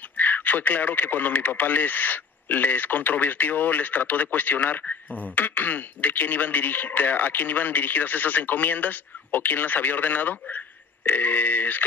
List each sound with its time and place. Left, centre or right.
0.2 s speech: left